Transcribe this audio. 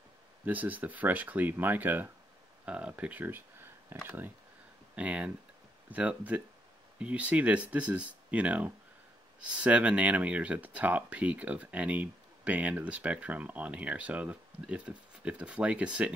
This is the fresh cleaved mica pictures, actually, and you see this. This is, you know, 7 nanometers at the top peak of any band of the spectrum on here. So if the flake is sitting